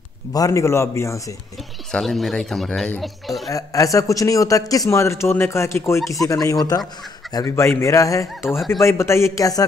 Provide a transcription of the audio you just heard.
बाहर निकलो आप भी यहाँ से। साले मेरा ही कमरा है ये। ऐसा कुछ नहीं होता। किस मादर चोद ने कहा कि कोई किसी का नहीं होता? हैप्पी भाई मेरा है। तो हैप्पी भाई बताइए कैसा।